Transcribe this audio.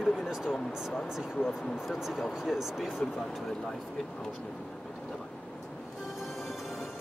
Beginn ist um 20:45 Uhr. Auch hier ist B5 aktuell live in Ausschnitten mit dabei.